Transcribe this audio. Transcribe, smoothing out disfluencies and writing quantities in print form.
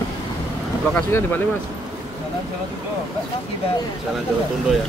Lokasinya di mana, Mas? Jalan Jolotundo, Mbak, kaki, Mbak. Jalan Jolotundo ya.